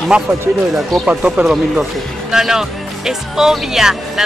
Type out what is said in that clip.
Más fachero de la Copa Topper 2012. No, no, es obvia la